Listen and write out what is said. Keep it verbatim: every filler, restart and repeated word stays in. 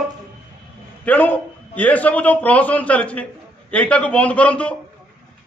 ତେଣୁ ଏସବୁ ଯେଉଁ ପ୍ରହସନ ଚାଲିଛି, ଏଇଟାକୁ ବନ୍ଦ କରନ୍ତୁ।